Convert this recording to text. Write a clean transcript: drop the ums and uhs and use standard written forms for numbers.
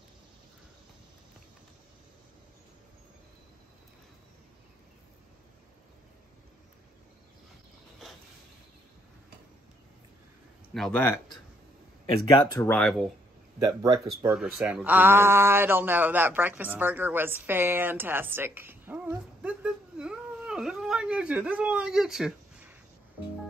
Now that has got to rival that breakfast burger sandwich we made. I don't know. That breakfast burger was fantastic. Oh, this one I get you. This one I get you.